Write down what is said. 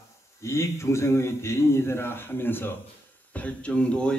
이익 중생의 대인이 되라 하면서 팔정도의.